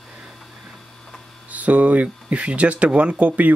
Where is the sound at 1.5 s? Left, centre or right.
Right.